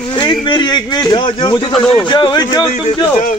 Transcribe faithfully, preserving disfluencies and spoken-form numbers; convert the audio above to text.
एक मेरी, एक मेरी। जाओ जाओ, मुझे तो दो। जाओ जाओ, तुम जाओ।